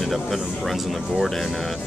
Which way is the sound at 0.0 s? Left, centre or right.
Centre.